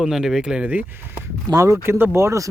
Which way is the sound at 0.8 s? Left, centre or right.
Right.